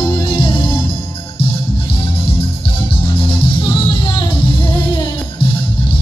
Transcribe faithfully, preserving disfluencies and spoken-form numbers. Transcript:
Yeah. Oh, yeah, yeah, yeah.